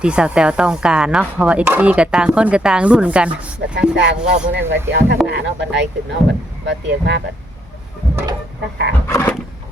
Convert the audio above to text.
ที่สาวแต๋วต้องการเนาะ เพราะว่า FC ก็ต่างคนก็ต่างลุ้นกัน บัดทางช่างเว้ามื้อนั้นว่าสิเอาทางหน้าเนาะ บันไดขึ้นเนาะ บัดบ่าวเตียงมาบัดทางข้าง